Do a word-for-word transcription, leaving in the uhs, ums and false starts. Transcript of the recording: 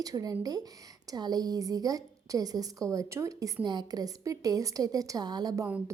చూడండి, చాలా ఈజీగా చేసేసుకోవచ్చు ఈ snack recipe. Taste అయితే చాలా బాగుంటుంది.